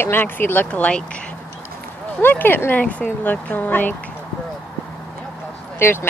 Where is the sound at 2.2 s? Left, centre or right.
Left.